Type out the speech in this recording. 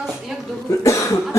Як до голови.